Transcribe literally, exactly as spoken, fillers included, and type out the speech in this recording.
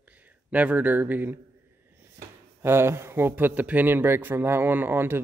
Never derbied. Uh, we'll put the pinion brake from that one onto